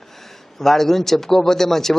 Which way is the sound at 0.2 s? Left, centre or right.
Centre.